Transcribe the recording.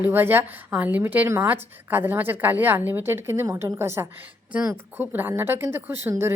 আলু ভাজা, আনলিমিটেড মাছ, কাতলা মাছের কালিয়া, আনলিমিটেড কিন্তু মটন কষা। খুব রান্নাটাও কিন্তু খুব সুন্দর।